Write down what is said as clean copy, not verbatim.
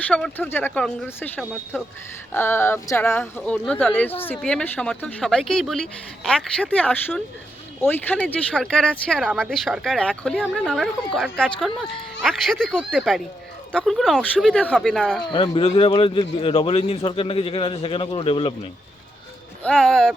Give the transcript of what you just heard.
সমর্থক, যারা কংগ্রেসের সমর্থক, যারা অন্য দলের সিপিএমের সমর্থক, সবাইকেই বলি একসাথে আসুন। ওইখানে যে সরকার আছে আর আমাদের সরকার এক হলে আমরা নানা রকম কাজকর্ম একসাথে করতে পারি, তখন কোনো অসুবিধা হবে না। ম্যাডাম, বিরোধীরা বলেন যে ডবল ইঞ্জিন সরকার নাকি যেখানে আছে সেখানে কোনো ডেভেলপ নেই।